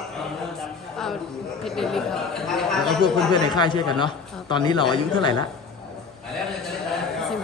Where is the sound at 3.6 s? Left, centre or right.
Centre.